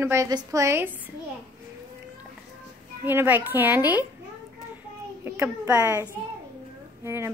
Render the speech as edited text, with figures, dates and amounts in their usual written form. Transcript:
Gonna buy this place? Yeah. You're gonna buy candy? You can buy. You're gonna